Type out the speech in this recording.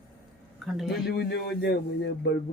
കണ്ടില്ലേ?